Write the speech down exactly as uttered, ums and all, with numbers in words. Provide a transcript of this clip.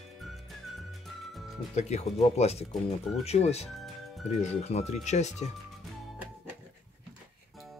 Вот таких вот два пластика у меня получилось. Режу их на три части.